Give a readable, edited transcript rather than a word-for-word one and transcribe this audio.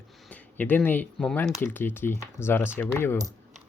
Єдиний момент, тільки який зараз я виявив.